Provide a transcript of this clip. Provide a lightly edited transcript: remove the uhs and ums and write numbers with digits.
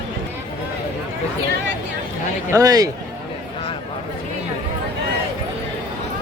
ઓય.